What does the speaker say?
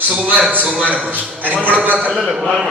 സുകുമാരൻ മാഷ്. അരിക്കുളം.